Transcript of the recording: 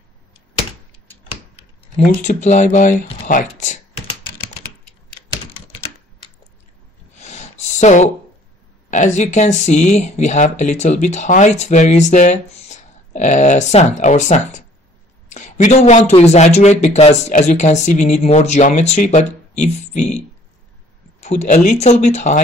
Multiply by height. So as you can see, we have a little bit height. Where is the sand, our sand? We don't want to exaggerate because as you can see, we need more geometry, but if we put a little bit high,